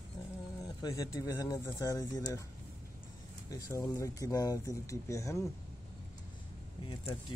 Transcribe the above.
पैसा टिपेछन् यता चारैतिर, कोही समुद्र किनारतिर टिपेछन्, यता।